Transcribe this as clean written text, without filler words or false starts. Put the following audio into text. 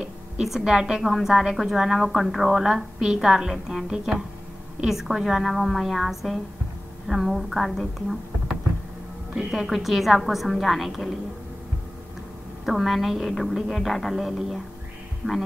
इस डाटे को हम सारे को जो है ना वो कंट्रोल P कर लेते हैं, ठीक है। इसको जो है ना वो मैं यहाँ से रिमूव कर देती हूँ, ठीक है, कोई चीज़ आपको समझाने के लिए। तो मैंने ये डुप्लीकेट डाटा ले लिया, मैंने।